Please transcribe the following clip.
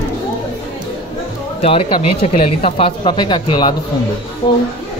Teoricamente, aquele ali tá fácil pra pegar, aquele lá do fundo. Bom.